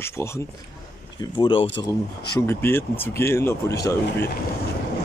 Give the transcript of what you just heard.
Gesprochen. Ich wurde auch darum schon gebeten zu gehen, obwohl ich da irgendwie.